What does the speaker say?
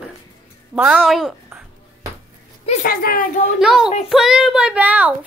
Bye. This has not go. No, put it in my mouth.